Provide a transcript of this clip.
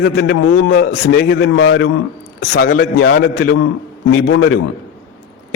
അദ്ദേഹത്തിന്റെ മൂന്ന് സ്നേഹിതന്മാരും സകല ജ്ഞാനത്തിലും നിപുണരും.